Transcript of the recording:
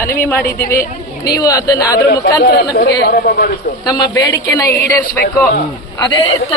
ಮನವಿ ಮಾಡಿದ್ದೀವಿ. ನೀವು ಅದನ್ನ ಅದ್ರ ಮುಖಾಂತರ ನಮಗೆ ನಮ್ಮ ಬೇಡಿಕೆನ ಈಡೇರಿಸಬೇಕು. ಅದೇ.